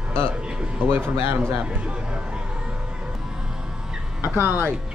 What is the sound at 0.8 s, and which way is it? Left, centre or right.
Speech, right.